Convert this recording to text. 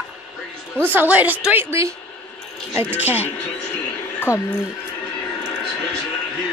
Looks like later straightly. Like the cat. Come me.